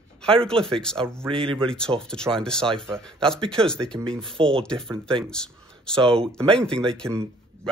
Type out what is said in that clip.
Hieroglyphics are really, really tough to try and decipher. That's because they can mean four different things. So the main thing they can